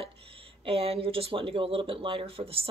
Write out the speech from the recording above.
and you're just wanting to go a little bit lighter for the